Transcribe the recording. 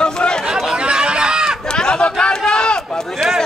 Bravo, Carga!